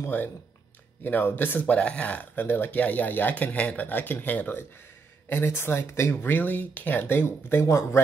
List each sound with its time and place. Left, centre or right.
0.0 s speech: left
1.8 s speech: left
2.4 s speech: left
5.3 s speech: left